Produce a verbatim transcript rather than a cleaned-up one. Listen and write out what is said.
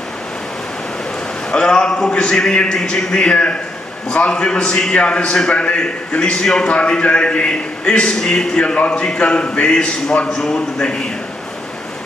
अगर आपको किसी ने ये टीचिंग दी है मुखालिफ मसीह के आने से पहले कलीसिया उठा ली जाएगी, इसकी थियोलॉजिकल बेस मौजूद नहीं है।